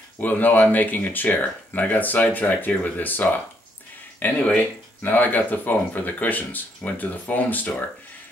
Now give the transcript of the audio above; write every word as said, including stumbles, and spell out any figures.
will know I'm making a chair. And I got sidetracked here with this saw. Anyway, now I got the foam for the cushions. Went to the foam store.